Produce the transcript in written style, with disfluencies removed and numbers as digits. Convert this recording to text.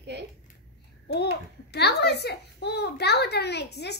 Good. Well, Bella doesn't exist.